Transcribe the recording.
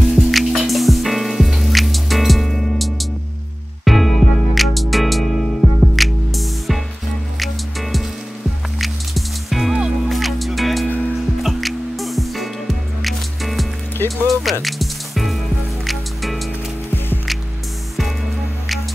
Keep moving.